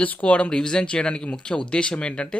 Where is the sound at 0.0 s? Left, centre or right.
Left.